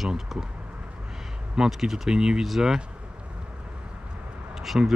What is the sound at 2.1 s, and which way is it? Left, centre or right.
Speech, centre.